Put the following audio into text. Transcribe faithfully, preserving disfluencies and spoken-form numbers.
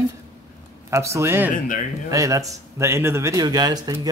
Absolute end. Absolute end. There you go. Hey, that's the end of the video, guys. Thank you guys.